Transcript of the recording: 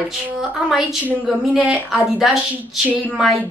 Am aici lângă mine Adidas cei mai